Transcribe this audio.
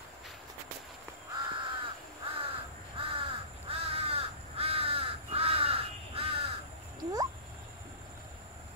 (no speech)